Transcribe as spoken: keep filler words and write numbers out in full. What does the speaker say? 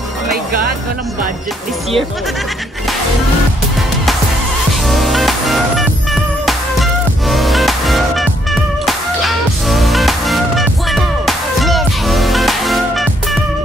Oh my God, walang budget this year.